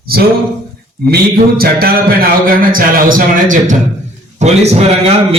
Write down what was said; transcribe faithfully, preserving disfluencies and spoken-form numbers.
So మీకు చట్టాలపైన అవగాహన చాలా అవసరం అనేది చెప్తాను. పోలీస్ పరంగా.